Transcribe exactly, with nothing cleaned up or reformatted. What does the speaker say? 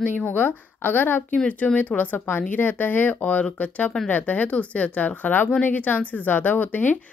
नहीं होगा। अगर आपकी मिर्चों में थोड़ा सा पानी रहता है और कच्चापन रहता है तो उससे अचार ख़राब होने के चांसेस ज़्यादा होते हैं।